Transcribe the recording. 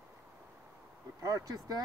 The purchase.